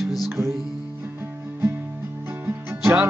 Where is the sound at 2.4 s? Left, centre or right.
Right.